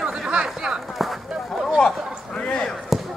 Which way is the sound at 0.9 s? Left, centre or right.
Centre.